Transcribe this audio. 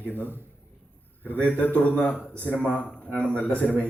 ഹൃദയത്തെ തൊടുന്ന cinema ആണെന്നല്ല cinema.